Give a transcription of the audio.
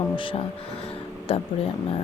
সমস্যা, তারপরে।